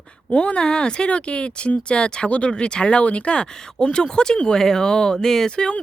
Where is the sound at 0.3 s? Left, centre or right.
Left.